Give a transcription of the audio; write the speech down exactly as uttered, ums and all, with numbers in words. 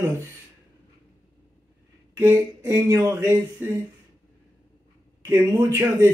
Que ignoreces que muchas veces.